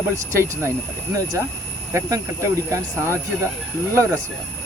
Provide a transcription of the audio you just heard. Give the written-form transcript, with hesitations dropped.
State എന്നതിന് പറയാം. എന്ന് വെച്ചാൽ രക്തം കട്ട പിടിക്കാൻ സാധ്യത ഉള്ള ഒരു അസുഖം.